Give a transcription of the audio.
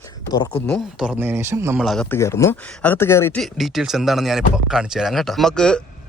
തുറക്കുന്നു. തുറന്നതിന് ശേഷം നമ്മൾ അകത്ത് കയറുന്നു. അകത്ത് കയറിയിട്ട് ഡീറ്റെയിൽസ് എന്താണെന്ന് ഞാനിപ്പോൾ കാണിച്ചു തരാം കേട്ടോ. നമുക്ക്.